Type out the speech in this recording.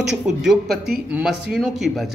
कुछ उद्योगपति मशीनों की बजाय।